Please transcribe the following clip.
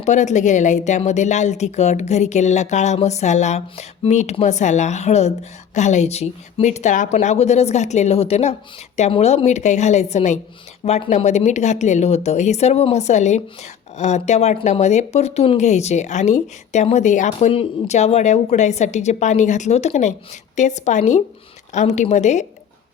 परतलं गेलेलं आहे. त्यामध्ये लाल तिखट, घरी केलेला काळा मसाला, मीठ मसाला, हळद घालायची. मीठ तर आपण अगोदरच घातलेलं होतं ना, त्यामुळं मीठ काही घालायचं नाही. वाटणामध्ये मीठ घातलेलं होतं. हे सर्व मसाले त्या वाटणामध्ये परतून घ्यायचे आणि त्यामध्ये आपण ज्या वड्या उकडायसाठी जे पाणी घातलं होतं का नाही, तेच पाणी आमटीमध्ये.